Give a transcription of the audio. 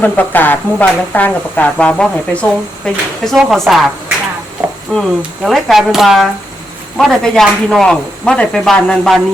เพิ่นประกาศหมู่บ้านต่างๆก็ประกาศว่าบ่ให้ไปส่งไปส่งข้าวสาก ก็เลยกลายเป็นว่า บ่ได้ไปยามพี่น้องบ่ได้ไปบ้านนั้นบ้านนี้